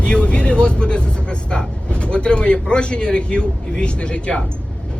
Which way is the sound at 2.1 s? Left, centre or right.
Left.